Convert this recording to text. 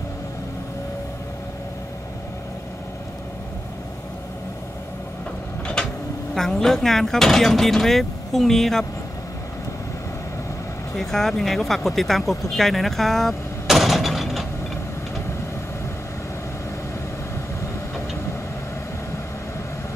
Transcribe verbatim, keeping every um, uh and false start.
หลังเลิกงานครับเตรียมดินไว้พรุ่งนี้ครับ โอเคครับยังไงก็ฝากกดติดตามกดถูกใจหน่อยนะครับ